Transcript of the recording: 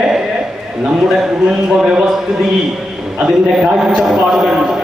നമ്മുടെ കുടുംബ വ്യവസ്ഥിതി, അതിന്റെ കാഴ്ചപ്പാടുകൾ.